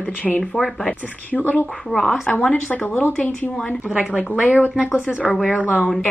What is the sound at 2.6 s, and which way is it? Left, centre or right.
Speech, left.